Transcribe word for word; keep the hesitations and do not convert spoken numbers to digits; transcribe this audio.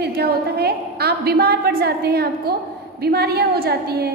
फिर क्या होता है, आप बीमार पड़ जाते हैं, आपको बीमारियां हो जाती हैं।